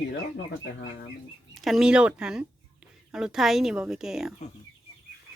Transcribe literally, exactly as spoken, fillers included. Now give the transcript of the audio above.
แล้วนอกจากไปหามัน กันมีรถหันเอารถไทยนี่บอกไปแก่เอา